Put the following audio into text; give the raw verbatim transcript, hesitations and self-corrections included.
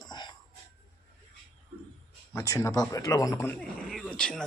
మా చిన్న పాప ఎట్లా వండుకుంది? ఇగో చిన్న.